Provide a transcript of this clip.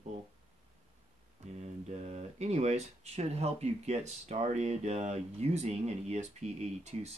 And anyways, should help you get started using an ESP8266.